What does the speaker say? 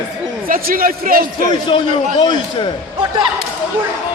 Zaczynaj frontę! Stój, Soniu, boi się!